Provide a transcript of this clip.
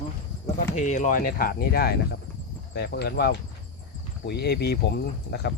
แล้วก็เทลอยในถาดนี้ได้นะครับ แต่เผอิญว่า ปุ๋ย AB ผมนะครับ